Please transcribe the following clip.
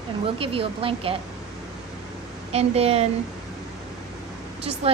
and we'll give you a blanket. And then just let